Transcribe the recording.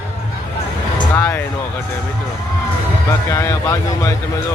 કાંઈ ન ઘટે મિત્રો. બાકી અહીંયા બાજુમાં તમે જો.